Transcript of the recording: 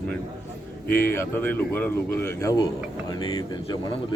हे आता तरी लवकरात लवकर घ्यावं आणि त्यांच्या मनामध्ये.